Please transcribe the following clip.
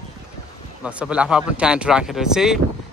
ल, सबैले आफ्नो आफ्नो टेन्ट राखेर चाहिँ।